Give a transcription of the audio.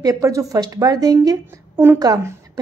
Paper जो first बार देंगे उनका।